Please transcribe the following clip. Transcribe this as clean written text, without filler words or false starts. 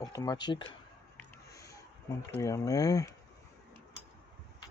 Automacik. Montujemy.